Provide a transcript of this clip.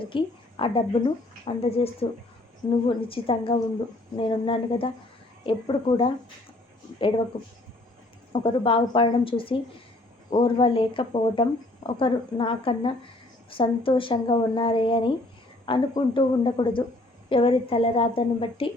ఆ డబ్బును అందజేస్తూ, నువ్వు నిశ్చితంగా ఉండు, నేనున్నాను కదా, ఎప్పుడు కూడా ఏడవకు. ఒకరు బాగుపడడం చూసి ఓర్వలేకపోవటం, ఒకరు నాకన్నా సంతోషంగా ఉన్నారే అని అనుకుంటూ ఉండకూడదు. ఎవరి తలరాతను బట్టి.